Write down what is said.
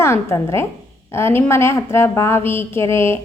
ಅಂತಂದರೆ ನಿಮ್ಮ ಮನೆ ಹತ್ತಿರ ಬಾವಿ, ಕೆರೆ.